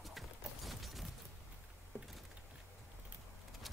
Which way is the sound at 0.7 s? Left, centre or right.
Centre.